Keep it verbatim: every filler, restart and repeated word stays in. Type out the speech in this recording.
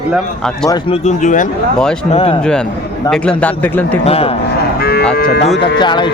আচ্ছা। বয়স নতুন জুয়েন। বয়স নতুন জোয়ান। দেখলেন দাঁত, দেখলেন ঠিক মতো? আচ্ছা, দুধ আড়াই।